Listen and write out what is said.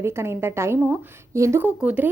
కానీ ఇంత టైము ఎందుకో కుదిరే.